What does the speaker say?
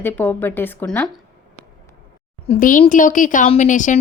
పోపు పెట్టేసుకున్నా. దీంట్లోకి కాంబినేషన్.